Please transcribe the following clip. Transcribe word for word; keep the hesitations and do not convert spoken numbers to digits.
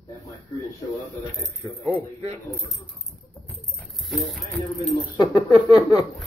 Half my crew didn't show up, the other half showed up late Oh, shit. Hungover. You know, I ain't never been the most sober person before.